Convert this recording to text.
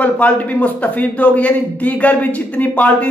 Party भी मुस्तफ़ीद होगी, यानी दीगर भी जितनी पार्टी।